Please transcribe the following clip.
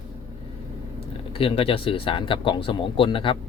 เครื่องก็จะสื่อสารกับกล่องสมองกลนะครับ